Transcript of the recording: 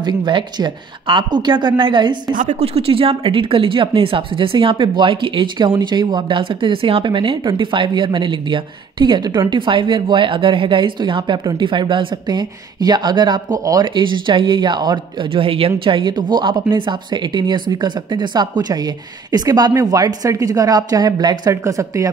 Wing back chair. आपको क्या करना है गाइस, यहाँ पे कुछ कुछ चीजें आप एडिट कर लीजिए अपने हिसाब से। जैसे यहाँ पे बॉय की एज क्या होनी चाहिए वो आप डाल सकते हैं। जैसे यहाँ पे मैंने 25 ईयर मैंने लिख दिया, ठीक है। तो 25 ईयर बॉय अगर है गाइस तो यहाँ पे आप 25 डाल सकते हैं, या अगर आपको और एज चाहिए या और जो है यंग चाहिए तो वो आप अपने हिसाब से 18 ईयर्स भी कर सकते हैं, जैसा आपको चाहिए। इसके बाद में व्हाइट शर्ट की जगह आप चाहें ब्लैक शर्ट कर सकते हैं या